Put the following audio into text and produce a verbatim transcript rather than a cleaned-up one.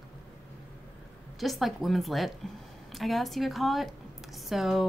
Just like women's lit, I guess you could call it. So.